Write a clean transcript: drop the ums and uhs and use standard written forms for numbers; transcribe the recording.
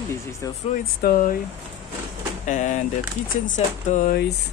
This is the fruits toy and the kitchen set toys.